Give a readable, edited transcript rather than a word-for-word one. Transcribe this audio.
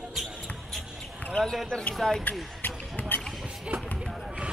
Walang letter si Saiki.